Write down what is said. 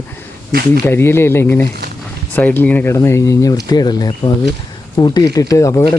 ഇത് ഈ കരിയിലയെല്ലാം ഇങ്ങനെ സൈഡിൽ ഇങ്ങനെ കിടന്നു കഴിഞ്ഞ് കഴിഞ്ഞാൽ വൃത്തികേടല്ലേ. അപ്പോൾ അത് കൂട്ടിയിട്ടിട്ട് അപകട.